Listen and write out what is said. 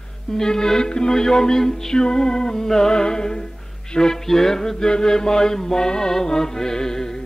Nimic nu-i o minciună și o pierdere mai mare.